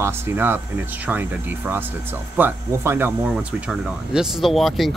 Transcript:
Frosting up and it's trying to defrost itself. But we'll find out more once we turn it on. This is the walk-in